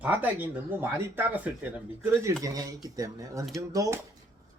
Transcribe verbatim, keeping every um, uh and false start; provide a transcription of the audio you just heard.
바닥이 너무 많이 따랐을 때는 미끄러질 경향이 있기 때문에 어느 정도.